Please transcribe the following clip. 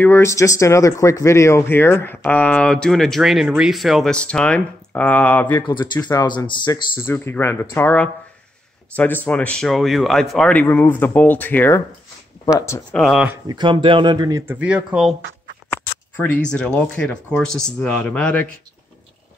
Viewers, just another quick video here. Doing a drain and refill this time. Vehicle's a 2006 Suzuki Grand Vitara. So I just want to show you, I've already removed the bolt here, but you come down underneath the vehicle. Pretty easy to locate. Of course, this is the automatic.